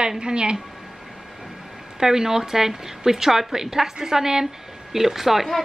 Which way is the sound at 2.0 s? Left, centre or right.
Centre.